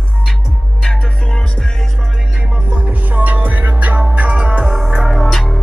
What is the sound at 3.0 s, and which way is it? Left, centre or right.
Music, right.